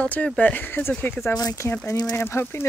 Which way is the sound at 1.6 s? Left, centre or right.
Left.